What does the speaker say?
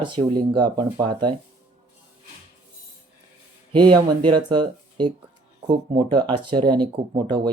शिवलिंग आपण पाहताय. हे या मंदिराचं एक खूप मोठं आश्चर्य आणि खूप मोठं.